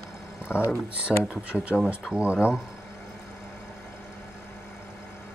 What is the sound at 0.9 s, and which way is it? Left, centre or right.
Speech, centre.